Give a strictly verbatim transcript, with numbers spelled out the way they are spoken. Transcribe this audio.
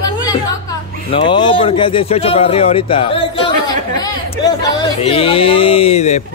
No, porque es dieciocho para arriba ahorita. Sí, después.